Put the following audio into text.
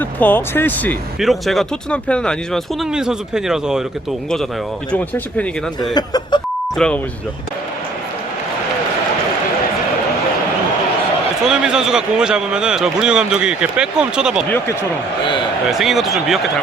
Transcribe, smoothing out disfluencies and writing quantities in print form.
홋스퍼, 첼시. 비록 제가 토트넘 팬은 아니지만 손흥민 선수 팬이라서 이렇게 또 온 거잖아요. 이쪽은 첼시 팬이긴 한데 들어가 보시죠. 손흥민 선수가 공을 잡으면은 저 무리뉴 감독이 이렇게 빼꼼 쳐다봐. 미어캣처럼. 네, 생긴 것도 좀 미어캣.